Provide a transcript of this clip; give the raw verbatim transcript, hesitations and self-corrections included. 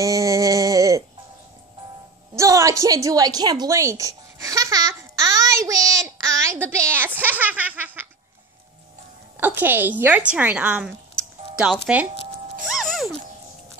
Uh, oh, I can't do it. I can't blink. Haha, I win. I'm the best. Okay, your turn, um, dolphin.